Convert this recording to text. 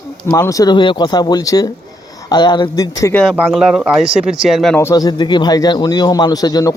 মানুষের হয়ে কথা বলছে। আর আরেক দিক থেকে বাংলার আইএসএফের চেয়ারম্যান নওশাদ সিদ্দিকী ভাইজান, উনিও মানুষের জন্য।